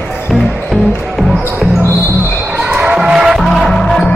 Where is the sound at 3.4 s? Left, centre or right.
Centre.